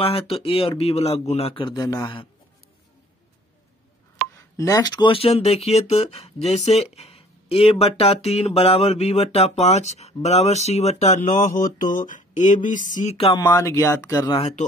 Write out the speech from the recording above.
है तो ए और बी वाला गुना कर देना है। नेक्स्ट क्वेश्चन देखिए, तो जैसे ए बटा 3 बराबर बी बटा 5 बराबर सी बटा 9 हो तो A B C का मान ज्ञात करना है। तो।